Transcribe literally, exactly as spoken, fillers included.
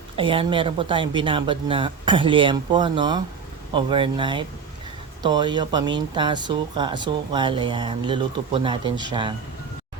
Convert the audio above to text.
Ayan, meron po tayong binabad na liempo, no? Overnight. Toyo, paminta, suka, asukal, ayan. Luluto po natin siya.